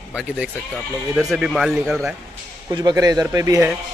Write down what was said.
बाकी देख सकते हो आप लोग, इधर से भी माल निकल रहा है, कुछ बकरे इधर पे भी है।